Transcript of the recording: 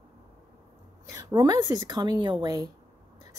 Romance is coming your way.